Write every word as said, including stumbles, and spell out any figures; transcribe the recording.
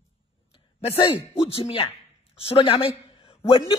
Mɛsɛ wogyimi a soro Nyame w'anim.